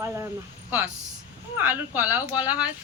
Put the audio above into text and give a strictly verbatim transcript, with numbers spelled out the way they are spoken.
কস, ও আলুর কলাও বলা হয়।